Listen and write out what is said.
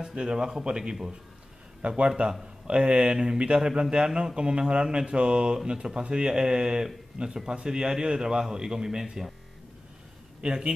De trabajo por equipos. La cuarta, nos invita a replantearnos cómo mejorar nuestro espacio diario de trabajo y convivencia. Y la quinta,